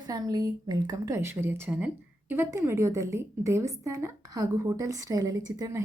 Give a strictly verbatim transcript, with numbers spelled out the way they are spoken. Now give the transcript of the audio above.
Family, welcome to Aishwarya channel. ಇವತ್ತಿನ ವಿಡಿಯೋದಲ್ಲಿ ದೇವಸ್ಥಾನ ಹಾಗೂ ಹೋಟೆಲ್ ಸ್ಟೈಲಲ್ಲಿ ಚಿತ್ರಾನ್ನ.